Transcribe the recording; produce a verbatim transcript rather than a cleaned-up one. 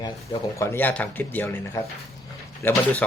เดี๋ยวผมขออนุญาตทำคลิปเดียวเลยนะครับ แล้วมาดู